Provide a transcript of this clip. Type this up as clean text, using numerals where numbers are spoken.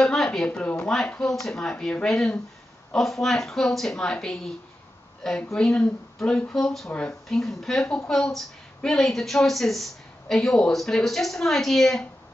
It might be a blue and white quilt, it might be a red and off-white quilt, it might be a green and blue quilt or a pink and purple quilt. Really, the choices are yours, but it was just an idea.